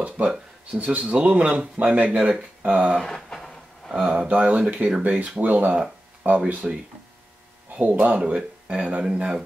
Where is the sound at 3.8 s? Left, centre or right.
Centre.